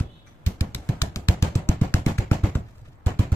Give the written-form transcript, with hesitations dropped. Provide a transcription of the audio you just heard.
(no speech)